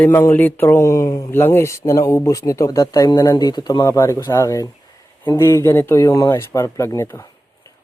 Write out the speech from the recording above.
5 litrong langis na naubos nito. That time na nandito to mga pare ko sa akin, hindi ganito yung mga spark plug nito.